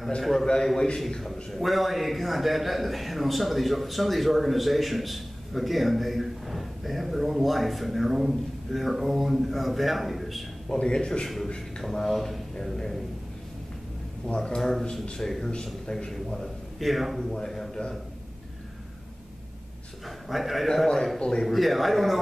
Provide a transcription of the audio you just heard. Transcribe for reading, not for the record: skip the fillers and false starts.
That's where evaluation comes in. Well, you got that, you know, some of these organizations, again, they have their own life and their own values. Well, the interest groups should come out and lock arms and say, here's some things we wanna have done. So, I don't wanna belabor it. Yeah, I don't know.